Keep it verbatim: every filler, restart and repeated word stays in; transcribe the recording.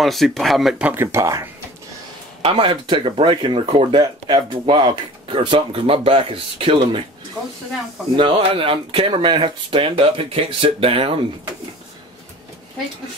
Want to see how to make pumpkin pie. I might have to take a break and record that after a while or something because my back is killing me. Go sit down for a minute. No, I, I'm, cameraman has to stand up. He can't sit down. Take the